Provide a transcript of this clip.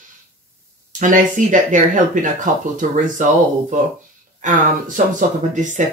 And I see that they're helping a couple to resolve some sort of a deception.